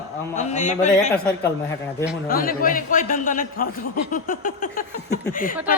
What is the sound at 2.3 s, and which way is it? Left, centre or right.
A man's voice, left.